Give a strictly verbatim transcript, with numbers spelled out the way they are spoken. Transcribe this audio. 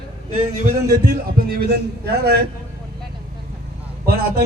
ते निवेदन देतील. आपलं निवेदन तयार आहे, पण आता.